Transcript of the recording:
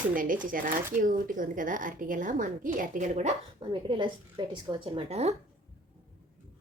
వచ్చిందండి. చూసారా, క్యూట్గా ఉంది కదా అరటిగెల. మనకి అరటిగెల కూడా మనం ఇక్కడ ఇలా పెట్టేసుకోవచ్చు అనమాట.